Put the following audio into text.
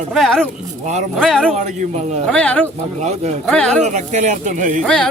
66 66 66 66. రక్తాలు ఏరుతున్నాయి.